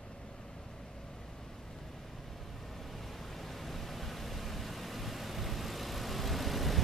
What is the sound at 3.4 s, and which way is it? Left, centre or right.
Vehicle, centre.